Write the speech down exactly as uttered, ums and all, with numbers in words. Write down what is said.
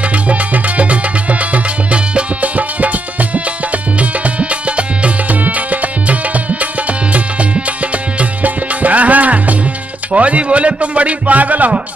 फौजी बोले तुम बड़ी पागल हो।